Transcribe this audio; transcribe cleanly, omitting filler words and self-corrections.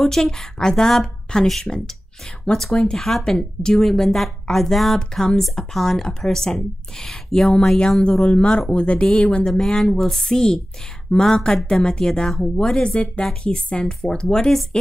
Approaching, adhab, punishment. What's going to happen during when that adhab comes upon a person? يَوْمَ يَنْظُرُ الْمَرْءُ, the day when the man will see, مَا قَدَّمَتْ يَدَاهُ, what is it that he sent forth? What is